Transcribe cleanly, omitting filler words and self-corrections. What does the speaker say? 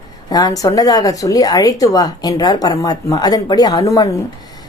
நான் சொன்னதாக சொல்லி அழைத்து வா என்றார் பரமாத்மா. அதன்படி ஹனுமன்